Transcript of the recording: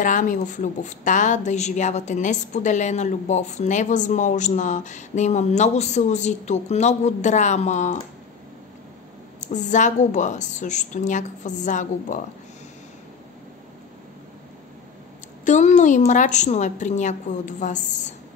Драми в любовта, да изживявате несподелена любов, невъзможна, да има много сълзи тук, много драма, загуба също, някаква загуба. Тъмно и мрачно е при някой от вас.